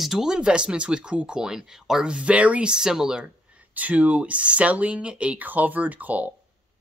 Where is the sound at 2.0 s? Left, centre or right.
Right.